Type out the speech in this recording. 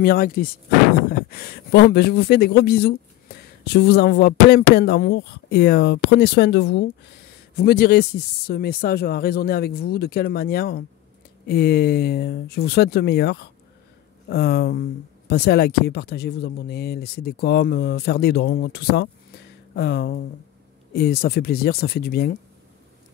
Miracle ici. Bon, ben, je vous fais des gros bisous. Je vous envoie plein, plein d'amour et prenez soin de vous. Vous me direz si ce message a résonné avec vous, de quelle manière. Et je vous souhaite le meilleur. Pensez à liker, partager, vous abonner, laisser des coms, faire des dons, tout ça. Et ça fait plaisir, ça fait du bien.